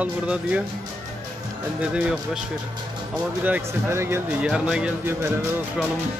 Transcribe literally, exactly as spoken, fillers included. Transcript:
Burada diyor. Ben dedim yok, boş ver. Ama bir dahaki sefere gel diyor. Yarına gel diyor, beraber oturalım.